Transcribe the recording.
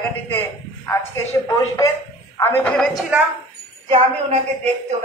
জায়গাটিতে আজকে এসে বসবেন। আমি ভেবেছিলাম যে আমি ওনাকে দেখতে।